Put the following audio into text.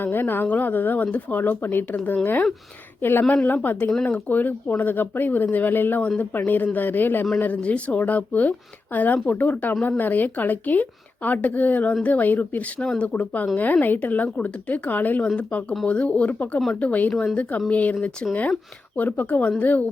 நாங்களும் அதை தான் வந்து ஃபாலோ பண்ணிகிட்டு இருந்தோங்க. லெமன்லாம் பார்த்திங்கன்னா நாங்கள் கோயிலுக்கு போனதுக்கப்புறம் இவர் இந்த வேலையெல்லாம் வந்து பண்ணியிருந்தார். லெமன் அரிஞ்சு சோடாப்பு அதெல்லாம் போட்டு ஒரு டம்ளர் நிறைய கலக்கி ஆட்டுக்கு வந்து வயிறு உப்பிருச்சுன்னா வந்து கொடுப்பாங்க. நைட்டெல்லாம் கொடுத்துட்டு காலையில் வந்து பார்க்கும்போது ஒரு பக்கம் மட்டும் வயிறு வந்து கம்மியாக இருந்துச்சுங்க. ஒரு பக்கம் வந்து.